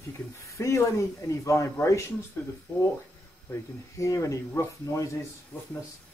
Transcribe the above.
If you can feel any vibrations through the fork, or you can hear any rough noises, roughness,